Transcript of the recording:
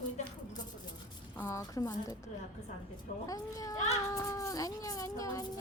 아, 그러면 안 돼. 그래서 안 돼. 안녕, 안녕, 안녕, 안녕.